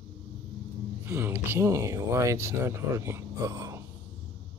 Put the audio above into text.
Okay, why it's not working? Uh-oh.